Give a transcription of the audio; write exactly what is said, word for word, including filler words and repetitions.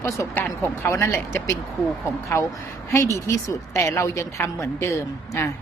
ประสบการณ์ของเขานั่นแหละจะเป็นครูของเขาให้ดีที่สุด แต่เรายังทำเหมือนเดิมอ่ะ